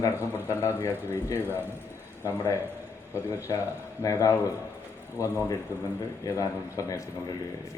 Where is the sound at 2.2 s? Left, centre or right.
Left.